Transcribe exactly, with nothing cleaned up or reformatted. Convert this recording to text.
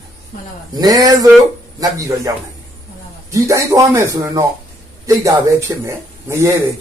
မှန်ပါပါ နည်းဆုံးနတ်ပြည်တော့ရောက်နိုင်တယ် မှန်ပါပါ ဒီတိုင်းသွားမယ်ဆိုရင်တော့ပြိတ္တာပဲဖြစ်မယ်ငရဲပဲ။